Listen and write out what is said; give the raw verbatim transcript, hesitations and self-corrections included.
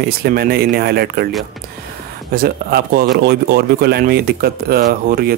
इसलिए मैंने इन्हें हाईलाइट कर लिया। वैसे आपको अगर और भी, और भी कोई लाइन में ये दिक्कत हो रही है।